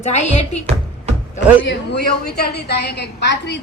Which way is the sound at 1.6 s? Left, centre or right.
Left.